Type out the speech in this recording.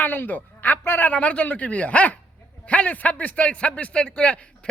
আনন্দ। আপনারা আর আমার জন্য কি বিয়ে? হ্যাঁ, খালি 26 তারিখ 26 তারিখ করে।